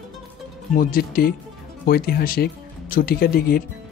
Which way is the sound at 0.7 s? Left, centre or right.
Left.